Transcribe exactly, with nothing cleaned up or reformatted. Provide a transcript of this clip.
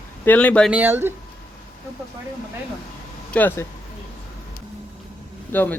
તેલની બરણી આલજે. ઉપર પડ્યું, લઈ લો. ચોસે જો.